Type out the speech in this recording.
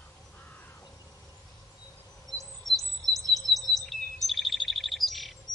(no speech)